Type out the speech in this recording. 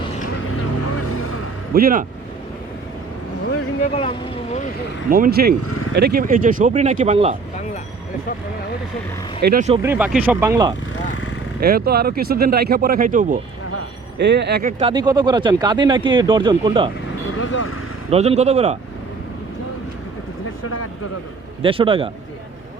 বুঝি না? মমিন সিং। এটা কি এই যে সবরি নাকি বাংলা? বাংলা, সব বাংলা, ওইটা সবরি। এটা সবরি, বাকি সব বাংলা। এ তো আরো কিছুদিন রাইখা পরে খাইতে হবো। এ এক এক কাদি কত করে চান? কাদি নাকি ডর্জন, কোনটা? ডজন কত করে? 150 টাকা। 150 টাকা।